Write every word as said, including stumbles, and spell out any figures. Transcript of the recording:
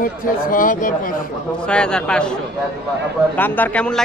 হচ্ছে ছয় হাজার পাঁচশো। ছয় হাজার পাঁচশো। দাম দর কেমন লাগে?